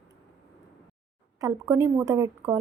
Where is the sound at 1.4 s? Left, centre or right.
Centre.